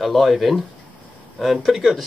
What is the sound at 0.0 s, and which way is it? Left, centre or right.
Speech, centre.